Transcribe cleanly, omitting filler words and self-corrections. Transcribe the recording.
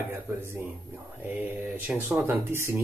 Per esempio, e ce ne sono tantissimi.